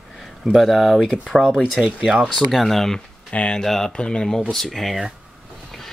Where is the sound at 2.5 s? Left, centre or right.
Centre.